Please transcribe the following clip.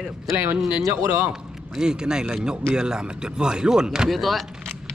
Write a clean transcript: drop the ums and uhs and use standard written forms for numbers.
Cái này mà nhậu có được không? Cái này là nhậu bia là mà tuyệt vời luôn. Nhậu bia tôi.